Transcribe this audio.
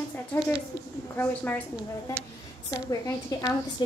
At Target, Kroger's, Mars, anywhere like that. So we're going to get on with this video.